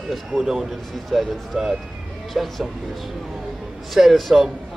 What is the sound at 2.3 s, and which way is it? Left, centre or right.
Speech, centre.